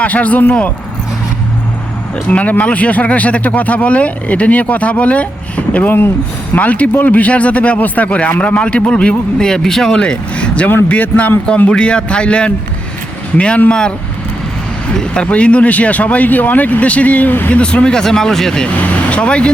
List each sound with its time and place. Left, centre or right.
0.0 s speech: left
2.3 s speech: left; by 10.0 s centre
10.0 s speech: left
14.9 s speech: centre; by 17.5 s left
17.5 s speech: left
19.1 s speech: left